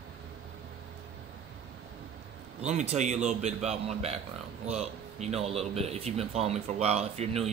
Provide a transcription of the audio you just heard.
Let me tell you a little bit about my background. Well, you know a little bit if you've been following me for a while. If you're new,